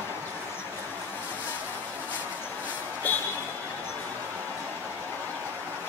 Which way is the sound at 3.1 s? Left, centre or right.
Left.